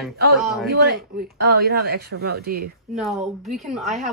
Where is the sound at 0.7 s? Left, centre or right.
Right.